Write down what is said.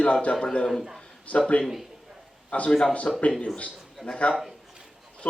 เราจะประเดิมสปริง อัศวินดำสปริงนิวส์นะครับ